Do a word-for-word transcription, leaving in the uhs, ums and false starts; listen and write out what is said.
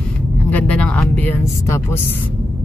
Ang ganda ng ambience. Tapos,